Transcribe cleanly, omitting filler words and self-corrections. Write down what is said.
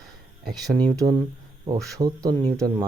100 Newton O 70 Newton.